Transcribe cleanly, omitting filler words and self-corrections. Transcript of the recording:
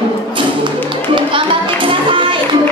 頑張ってください。